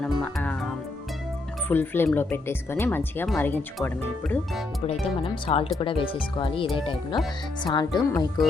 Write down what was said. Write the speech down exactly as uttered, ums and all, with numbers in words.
మనం ఫుల్ ఫ్లేమ్లో పెట్టేసుకొని మంచిగా మరిగించుకోవడమే. ఇప్పుడు ఇప్పుడైతే మనం సాల్ట్ కూడా వేసేసుకోవాలి. ఇదే టైంలో సాల్ట్ మీకు.